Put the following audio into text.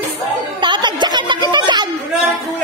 Tatagyakan na kita dyan!